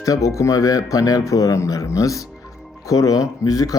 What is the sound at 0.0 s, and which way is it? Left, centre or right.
Speech, left.